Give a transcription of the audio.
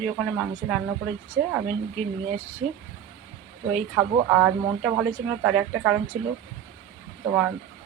ওখানে মাংস রান্না করে দিচ্ছে, আমি গিয়ে নিয়ে এসেছি, তো এই খাবো। আর মনটা ভালো ছিল না, তার একটা কারণ ছিল তোমার।